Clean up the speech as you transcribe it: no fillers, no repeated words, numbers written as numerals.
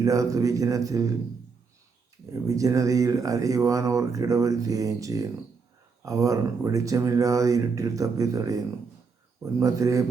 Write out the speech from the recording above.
ഇല്ലാത്ത വിജനതയിൽ അലയുവാൻ അവർക്ക് ഇടവരുത്തുകയും ചെയ്യുന്നു. അവർ വെളിച്ചമില്ലാതെ ഇരുട്ടിൽ തപ്പിത്തടയുന്നു. ഉന്മത്തരെ.